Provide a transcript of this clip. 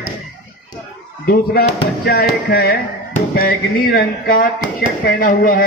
दूसरा बच्चा एक है जो बैगनी रंग का टी शर्ट पहना हुआ है।